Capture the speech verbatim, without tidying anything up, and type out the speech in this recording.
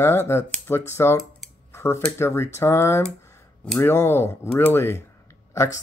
That, that flicks out perfect every time. Real, really excellent.